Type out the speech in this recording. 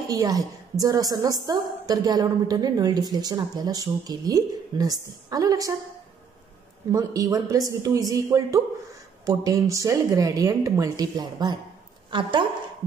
ई आहे. जर असं नसतं तर गॅल्व्हॅनोमीटरने नल डिफ्लेक्शन आपल्याला शो केली नसती. आलं लक्षात? मग E1 plus E2 is equal to potential gradient multiplied by आता.